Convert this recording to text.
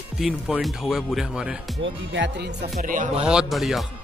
3 point हो गए पूरे हमारे। बहुत ही बेहतरीन सफर रहा, बहुत बढ़िया।